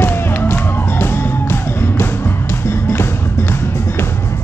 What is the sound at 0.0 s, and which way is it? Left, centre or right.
Music, left.